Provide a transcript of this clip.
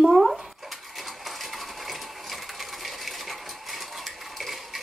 Mal.